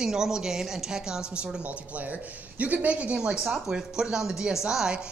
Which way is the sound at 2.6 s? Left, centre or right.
Right.